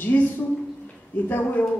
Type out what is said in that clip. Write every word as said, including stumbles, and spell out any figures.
Disso. Então, eu